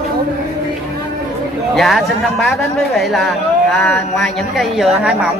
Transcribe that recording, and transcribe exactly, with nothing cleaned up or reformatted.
Dạ, xin thông báo đến quý vị là à, ngoài những cây dừa hai mọng.